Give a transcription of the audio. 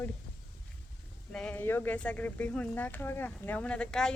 ને યોગેશ આગળ ભીહું નાખવા ગયા ને હમણાં તો કાંઈ.